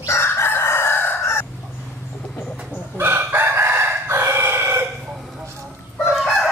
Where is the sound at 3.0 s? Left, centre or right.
Right.